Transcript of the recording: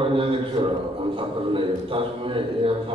Χρόνια δεν ξέρω αν θα πρέπει να γιορτάσουμε ή αν θα